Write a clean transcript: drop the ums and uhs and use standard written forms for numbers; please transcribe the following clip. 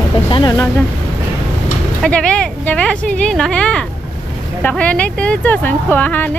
Tôi sáng rồi nó ra. Bây giờ bé xin gì nó ha. Tao hay lấy tư cho sáng khóa ha.